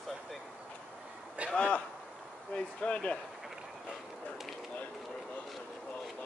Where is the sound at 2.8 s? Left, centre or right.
Left.